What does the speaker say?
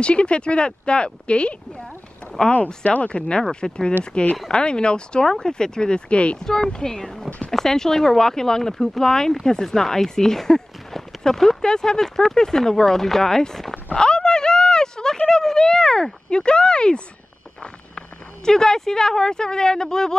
She can fit through that gate? Yeah. Oh, Stella could never fit through this gate. I don't even know if Storm could fit through this gate. Storm can. Essentially, we're walking along the poop line because it's not icy. So poop does have its purpose in the world, you guys. Oh my gosh, look at over there, you guys. Do you guys see that horse over there in the blue